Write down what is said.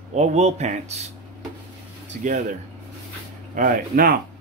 Or wheel pants together. All right, now.